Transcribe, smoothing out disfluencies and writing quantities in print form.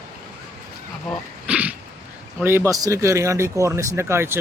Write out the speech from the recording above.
അപ്പോൾ നമ്മൾ ഈ ബസ്സിൽ കയറിയാണ്ട് ഈ കോർണിസിന്റെ കാഴ്ച.